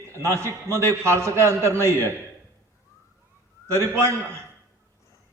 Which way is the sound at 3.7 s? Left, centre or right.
Right.